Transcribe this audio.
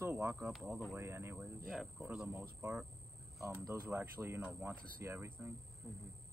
Still walk up all the way anyways. Yeah, of course. For the most part. Those who actually want to see everything.